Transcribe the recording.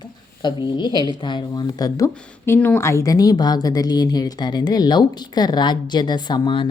ಕವಿಯಲ್ಲಿ ಹೇಳ್ತಾ ಇರುವಂಥದ್ದು. ಇನ್ನು ಐದನೇ ಭಾಗದಲ್ಲಿ ಏನು ಹೇಳ್ತಾರೆ ಅಂದರೆ, ಲೌಕಿಕ ರಾಜ್ಯದ ಸಮಾನ.